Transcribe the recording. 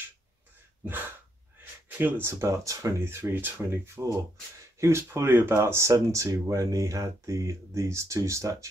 He looks about 23, 24. He was probably about 70 when he had these two statues.